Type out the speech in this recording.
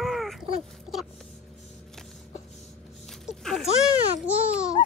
Come on, pick it up. Good job! Yay!